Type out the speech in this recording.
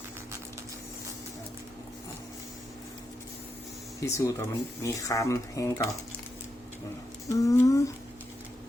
พิสูจน์ว่ามันมีความแฮงก่อ